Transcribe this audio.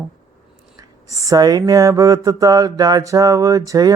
സൈന്യബഹുത്വത്താൽ രാജാവ് ജയം.